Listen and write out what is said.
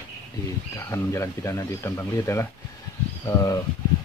Ditahan menjalani pidana di Rutan Bangli adalah.